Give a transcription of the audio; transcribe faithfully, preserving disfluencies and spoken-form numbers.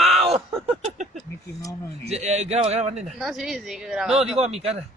Mickey Mouse no es. Eh, graba, graba, nena. No, sí, sigue grabando. No, digo a mi cara.